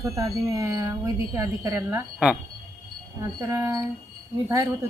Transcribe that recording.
होता वैद्यकीय अधिकाऱ्यांना. तर मी बाहेर होतो.